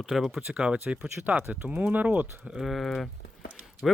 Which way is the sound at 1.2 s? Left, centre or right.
Right.